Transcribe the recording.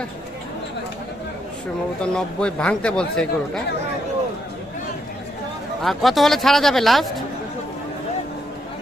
সম্ভবত 90 ভাঙতে বলছে এই গরুটা। আর কত হলে ছাড়া যাবে লাস্ট?